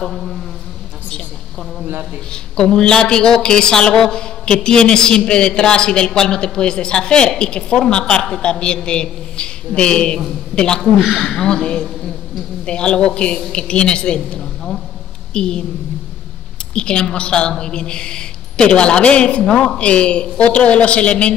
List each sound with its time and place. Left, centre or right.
0.0 s speech: centre
2.3 s a woman's voice: centre
11.0 s speech: centre
11.3 s a woman's voice: left
16.7 s a woman's voice: left